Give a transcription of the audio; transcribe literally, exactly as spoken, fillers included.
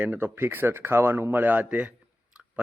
એને તો ફિક્સ જ ખાવાનું મળે આ તે.